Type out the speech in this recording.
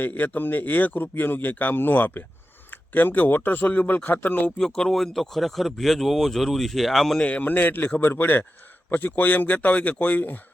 એ તમને 1 રૂપિયાનું ક્યાંય કામ ન આપે. કેમ કે વોટર સોલ્યુબલ ખાતરનો ઉપયોગ કરવો હોય ને તો ખરેખર ભેજ હોવો જરૂરી છે. આ મને એટલી ખબર પડે. પછી કોઈ એમ કહેતા હોય કે કોઈ